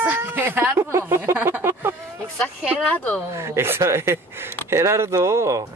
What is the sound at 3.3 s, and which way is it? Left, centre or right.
Speech, right.